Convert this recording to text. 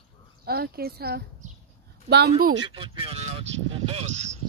Okay, sawa. Bamboo. You put me on loud, boss.